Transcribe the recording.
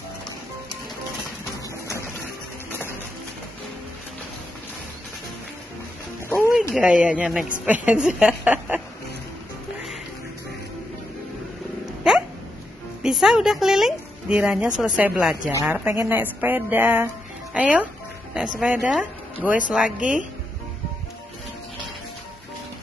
Wih, gayanya naik sepeda. Ya? Bisa udah keliling? Diranya selesai belajar, pengen naik sepeda. Ayo, naik sepeda, goes lagi.